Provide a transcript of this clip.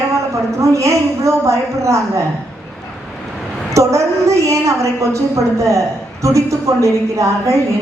கேவலப்படுத்தணும்? ஏன் இவ்வளோ பயப்படுறாங்க? தொடர்ந்து ஏன் அவரை கொச்சைப்படுத்த துடித்துக் கொண்டிருக்கிறார்கள்?